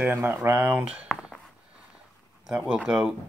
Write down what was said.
Turn that round. That will go